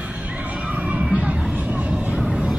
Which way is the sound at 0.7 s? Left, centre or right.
Right.